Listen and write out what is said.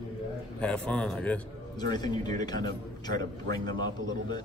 Have fun, I guess. Is there anything you do to kind of try to bring them up a little bit?